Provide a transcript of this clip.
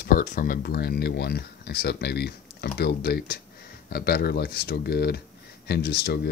Apart from a brand new one, except maybe a build date. Battery life is still good. Hinge is still good.